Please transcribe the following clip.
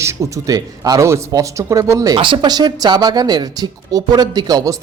উঁচুতে। আরো স্পষ্ট করে বললে আশেপাশের চা বাগানের ঠিক ওপরের দিকে অবস্থিত।